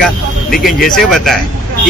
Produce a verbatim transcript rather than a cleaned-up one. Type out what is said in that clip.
लेकिन जैसे बताया।